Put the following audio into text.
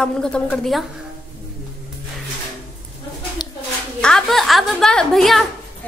जामुन खत्म कर दिया। अब भैया।